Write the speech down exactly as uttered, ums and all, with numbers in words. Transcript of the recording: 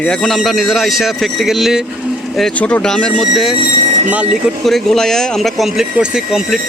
এখন আমরা নিজেরা আইসা প্র্যাকটিক্যালি ছোটো ড্রামের মধ্যে মাল লিকুইড করে গোলায় আমরা কমপ্লিট করছি। কমপ্লিট।